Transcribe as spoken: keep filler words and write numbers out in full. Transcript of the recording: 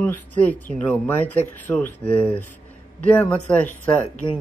ステーキの舞茸ソースです。ではまた明日、元